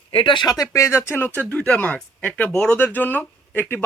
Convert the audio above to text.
এটার সাথে পেয়ে যাচ্ছেন হচ্ছে দুইটা মাস্ক, একটা বড়দের জন্য, একটি।